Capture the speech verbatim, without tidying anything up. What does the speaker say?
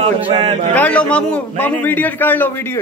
कढ़ लो मामू, मामू वीडियो कढ़ लो वीडियो।